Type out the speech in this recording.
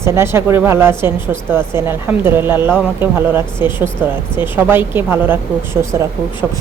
আশা করি ভালো আছেন, সুস্থ আছেন। আলহামদুলিল্লাহ, আল্লাহ আমাকে ভালো রাখছে, সুস্থ রাখছে। সবাইকে ভালো রাখুক, সুস্থ রাখুক, সব।